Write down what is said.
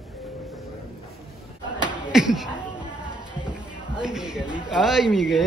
Ay, Miguel.